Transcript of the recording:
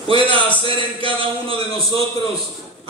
Pueda hacer en cada uno de nosotros.